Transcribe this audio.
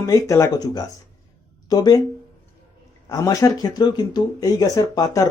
এই তেলাকচু গাছ। তবে আমাশার ক্ষেত্রেও কিন্তু এই গাছের পাতার